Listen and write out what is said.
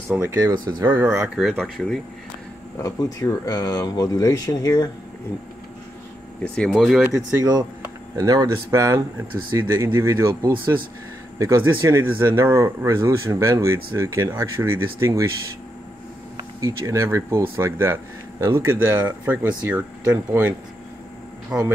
On the cable, so it's very, very accurate actually. I'll put here modulation here. You can see a modulated signal, and narrow the span and to see the individual pulses, because this unit is a narrow resolution bandwidth, so you can actually distinguish each and every pulse like that. And look at the frequency here, 10 point how many.